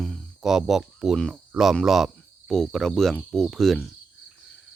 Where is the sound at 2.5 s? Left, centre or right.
Centre.